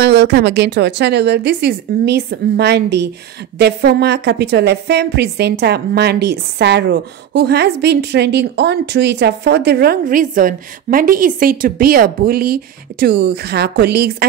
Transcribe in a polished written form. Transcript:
Welcome again to our channel. Well, this is Miss Mandy, the former Capital FM presenter Mandy Saru, who has been trending on Twitter for the wrong reason. Mandy is said to be a bully to her colleagues.